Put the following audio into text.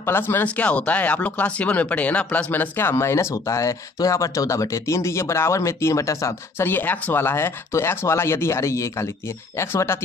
Plus minus क्या होता है, आप लोग क्लास 7 में पढ़े हैं ना, प्लस माइनस क्या माइनस होता है। तो यहाँ पर 14/3 दीजिए बराबर में 3/7। सर ये एक्स वाला है तो एक्स वाला यदि, अरे ये क्या लिखती है, x/3।